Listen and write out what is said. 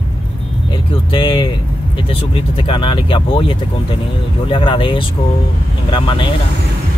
El que usted esté suscrito a este canal y que apoye este contenido. Yo le agradezco en gran manera.